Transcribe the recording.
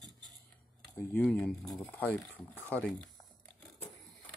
the union or the pipe from cutting.